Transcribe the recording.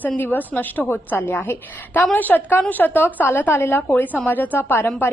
दिवसेंदिवस नष्ट होत चालले आहे. त्यामुळे शतकानुशतक चालत आलेला कोळी समाजाचा पारंपरिक.